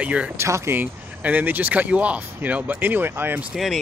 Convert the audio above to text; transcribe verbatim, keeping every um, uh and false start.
You're talking and then they just cut you off, you know. But anyway, I am standing.